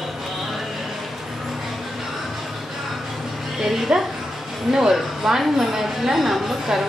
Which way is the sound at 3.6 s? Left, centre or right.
Centre.